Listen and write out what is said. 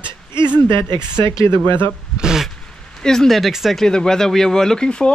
Isn't that exactly the weather? Isn't that exactly the weather we were looking for?